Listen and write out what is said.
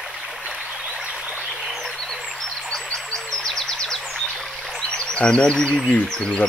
Un individu que nous